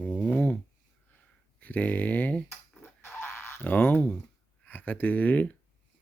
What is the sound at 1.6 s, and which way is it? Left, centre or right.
Speech, left.